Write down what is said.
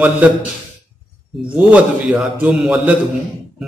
मुअल्लद, वो अद्वियात जो मुअल्लद हों।